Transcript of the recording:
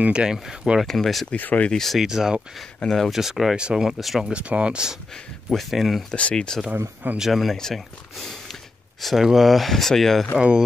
In game where I can basically throw these seeds out and they'll just grow. So I want the strongest plants within the seeds that I'm germinating. So yeah, I'll